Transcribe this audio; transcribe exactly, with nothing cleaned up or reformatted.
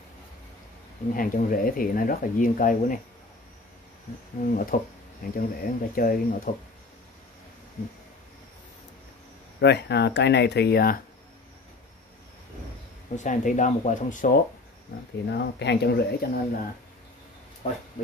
Những hàng chân rễ thì nó rất là duyên cây của này, nghệ thuật, hàng chân rễ người ta chơi cái nghệ thuật. Rồi à, cây này thì à, tôi sang thì đo một vài thông số. Đó, thì nó cái hàng chân rễ cho nên là thôi.